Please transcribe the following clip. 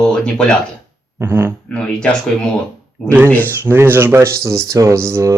Одні поляки. Угу. Ну і тяжко йому увійти. Ну, він же ж бачиш, з цього, з